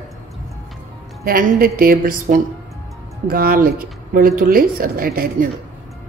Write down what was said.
2 table spoon garlic, വെളുത്തുള്ളി ചെറുതായിട്ട് അരിഞ്ഞത്.